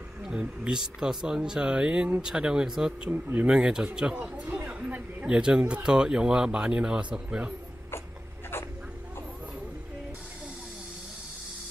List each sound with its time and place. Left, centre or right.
0.2 s speech: centre
4.1 s speech: right
4.6 s a sound: right
5.2 s speech: centre